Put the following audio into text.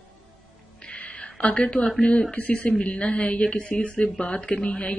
अगर तो आपने किसी से मिलना है या किसी से बात करनी है।